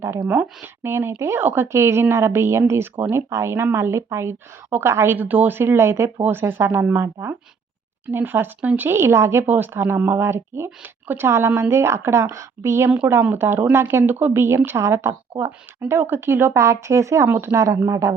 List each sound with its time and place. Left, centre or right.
0.6 s speech: right
17.2 s speech: right
17.5 s speech: right